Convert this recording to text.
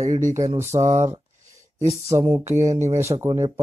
ED के अनुसार इस समूह के निवेशकों ने।